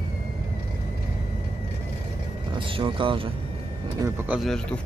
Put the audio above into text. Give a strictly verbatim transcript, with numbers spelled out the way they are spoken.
Teraz się okaże. Niby pokazuje, że tu w